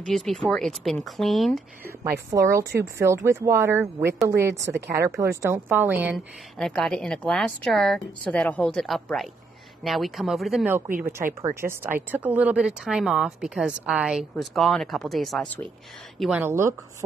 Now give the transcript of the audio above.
Used before, it's been cleaned. My floral tube filled with water with the lid so the caterpillars don't fall in, and I've got it in a glass jar so that'll hold it upright. Now we come over to the milkweed, which I purchased. I took a little bit of time off because I was gone a couple days last week. You want to look for